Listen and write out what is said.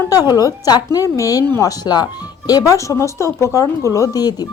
হলো চাটনির মেইন মশলা। এবার সমস্ত উপকরণগুলো দিয়ে দিব।